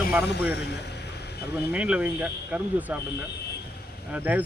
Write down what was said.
மறந்து போயிடுறீங்க. அது கொஞ்சம் மெயினில் வைங்க. கரும்பு ஜூஸ் சாப்பிடுங்க. தயவு.